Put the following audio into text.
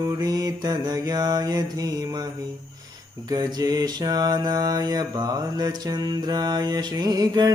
गौरीतनयाय धीमहि गजेशानाय बालचन्द्राय श्रीगणेशाय।